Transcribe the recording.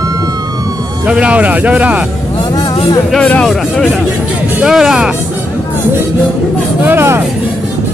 Ya verá ahora, ya verá. Ya verá ahora, ya verá. Ya verá. Ya verá.